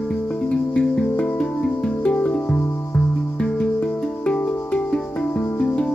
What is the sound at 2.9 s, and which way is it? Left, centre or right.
Music, centre.